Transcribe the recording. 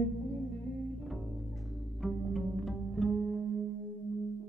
(no speech)